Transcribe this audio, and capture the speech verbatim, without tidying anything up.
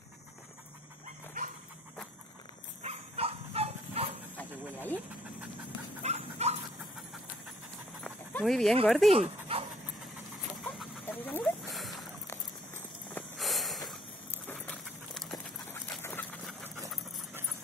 Aquí huele ahí. Muy bien, Gordi. Arriba, mira.